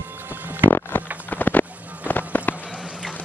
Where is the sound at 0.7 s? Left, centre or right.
Left.